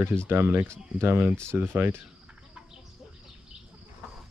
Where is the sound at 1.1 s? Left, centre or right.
Right.